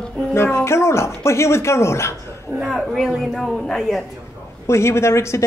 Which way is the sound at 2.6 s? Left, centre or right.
Centre.